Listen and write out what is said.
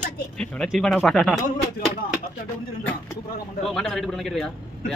எவனா சிரிப்பானா பாடா. ஓ மண்டை ரேட்டு போட்டு கேட்டுறியா?